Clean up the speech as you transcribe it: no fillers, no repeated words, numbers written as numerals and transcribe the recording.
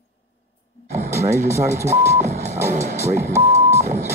Nyjah talking to I will break his face.